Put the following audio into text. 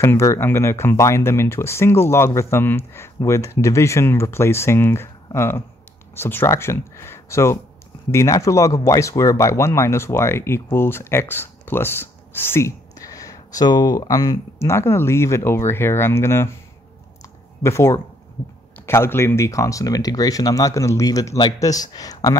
I'm going to combine them into a single logarithm with division replacing subtraction. So the natural log of y squared by 1 minus y equals x plus c. So I'm not going to leave it over here. I'm going to, before calculating the constant of integration, I'm not going to leave it like this. I'm